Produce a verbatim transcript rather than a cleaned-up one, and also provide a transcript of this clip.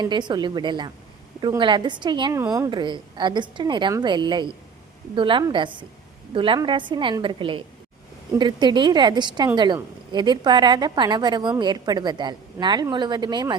என்றே சொல்லிவிடலாம். இன்று உங்கள் அதிர்ஷ்ட எண் மூன்று, அதிர்ஷ்ட நிறம் வெள்ளை. துலாம் ராசி. துலாம் ராசி நண்பர்களே, இன்று திடீர் அதிர்ஷ்டங்களும் எதிர்பாராத பணவரவும் ஏற்படுவதால் நாள் முழுவதுமே.